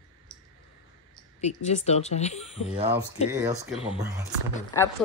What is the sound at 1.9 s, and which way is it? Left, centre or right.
Speech, centre.